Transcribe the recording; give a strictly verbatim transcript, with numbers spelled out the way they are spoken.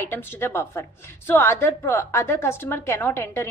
Items to the buffer. So other pro- other customer cannot enter.